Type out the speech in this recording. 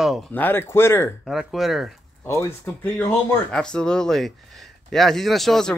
Not a quitter. Not a quitter. Always complete your homework. Absolutely. Yeah, he's gonna show us a